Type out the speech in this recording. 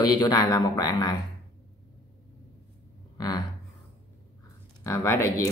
Như chỗ này là một đoạn này, vẽ đại diện.